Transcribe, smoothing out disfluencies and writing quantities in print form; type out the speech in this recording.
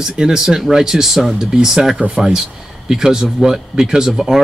Innocent, righteous son to be sacrificed because of our